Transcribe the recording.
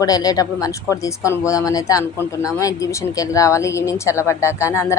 కూడా వెళ్ళేటప్పుడు మనిషి కూడా తీసుకొని పోదామని అయితే అనుకుంటున్నాము. ఎగ్జిబిషన్కి వెళ్ళి రావాలి ఈవినింగ్ చల్లబడ్డాక అని అందరూ.